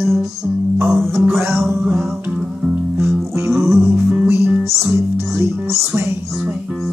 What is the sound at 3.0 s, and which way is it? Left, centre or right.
Music, right.